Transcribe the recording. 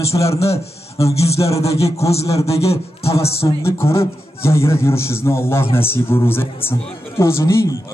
Shularni yuzlaridagi, ko'zlaridagi tabassumni ko'rib yayrab yurishingizni Alloh nasib ro'za etsin. O'zining.